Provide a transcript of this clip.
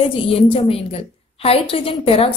என்ஜமைன்கள். Hydrogen.